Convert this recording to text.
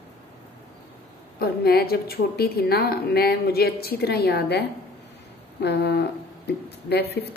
और मैं जब छोटी थी ना, मुझे अच्छी तरह याद है, मैं 5th